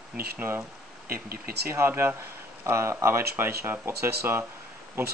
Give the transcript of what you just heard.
Nicht nur eben die PC-Hardware, Arbeitsspeicher, Prozessor und so.